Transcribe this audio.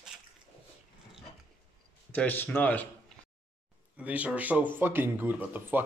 Tastes nice. These are so fucking good, what the fuck.